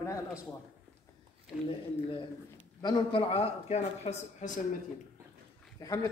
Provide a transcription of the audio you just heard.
بناء الأسوار. بنوا القلعة وكانت حصن متين. في حملة.